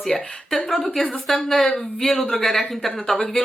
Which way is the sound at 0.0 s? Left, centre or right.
Centre.